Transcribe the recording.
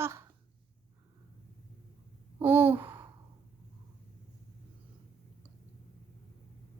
오.